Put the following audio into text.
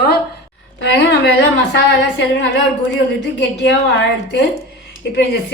பாருங்க, நம்ம எல்லாம் மசாலாலாம் சேர்த்து நல்லா ஒரு கொதி வந்துட்டு கெட்டியாகவும் ஆயிடுத்து. இப்போ இந்த